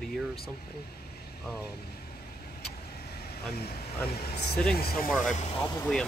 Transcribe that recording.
The year or something. I'm sitting somewhere I probably am.